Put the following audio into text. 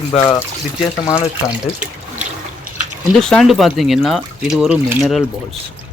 ரொம்ப வித்தியாசமான ஸ்டாண்டு. இந்த ஸ்டாண்டு பார்த்தீங்கன்னா இது ஒரு மினரல் பால்ஸ்.